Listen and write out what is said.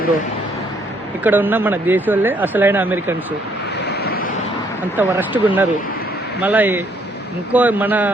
Bro. ఇక్కడ ఉన్న మన దేశోళ్ళే అసలైన అమెరికన్స్, అంత వరస్ట్గా ఉన్నారు. మళ్ళీ ఇంకో మన.